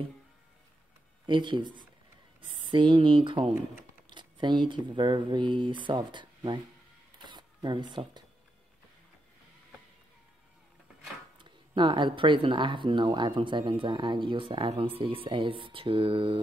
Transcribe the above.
It is silicone. Then it is very soft, right? Very soft. Now at present I have no iPhone 7, then I use iPhone 6s to.